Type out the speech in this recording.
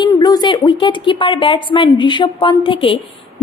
ব্লুজের wicket keeper batsman Rishabh Pant থেকে।